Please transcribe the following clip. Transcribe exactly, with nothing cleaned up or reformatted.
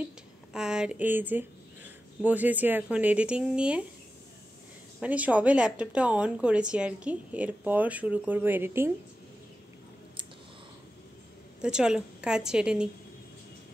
আর এই যে বসেছি এখন এডিটিং নিয়ে, মানে সবে ল্যাপটপটা অন করেছি আর কি, এরপর শুরু করব এডিটিং। তো চলো কাজ সেরে নিই।